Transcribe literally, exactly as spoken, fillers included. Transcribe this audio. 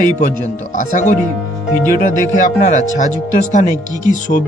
এই পর্যন্ত। আশা করি ভিডিওটা দেখে আপনারা ছায়াযুক্ত স্থানে কি কি সবজি।